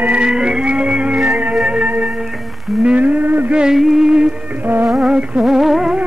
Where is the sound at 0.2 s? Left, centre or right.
Centre.